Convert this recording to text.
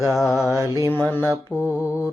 గాలి మన.